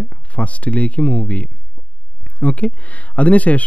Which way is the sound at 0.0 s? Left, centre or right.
Left.